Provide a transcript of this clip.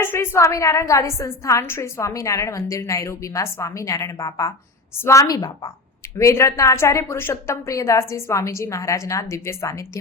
શ્રી સ્વામિનારાયણ ગાદી સંસ્થાન, શ્રી સ્વામિનારાયણ મંદિર, નાયરોબીમાં સ્વામિનારાયણ બાપા, સ્વામી બાપા વેદરત્ન આચાર્ય પુરુષોત્તમ પ્રિયદાસજી સ્વામીજી મહારાજના દિવ્ય સાનિધ્ય.